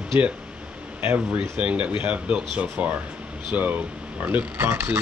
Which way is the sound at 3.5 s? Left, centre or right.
Right.